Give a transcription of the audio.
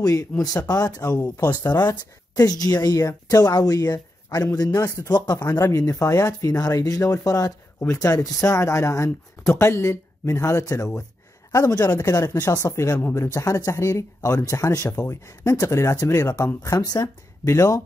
ملصقات أو بوسترات تشجيعية توعوية على مود الناس تتوقف عن رمي النفايات في نهري دجلة والفرات، وبالتالي تساعد على أن تقلل من هذا التلوث. هذا مجرد كذلك نشاط صفي غير مهم بالامتحان التحريري أو الامتحان الشفوي. ننتقل إلى تمرين رقم 5. Below.